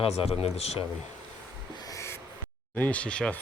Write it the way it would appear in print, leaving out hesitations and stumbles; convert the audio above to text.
Зараз не дешевий. Нинішній час.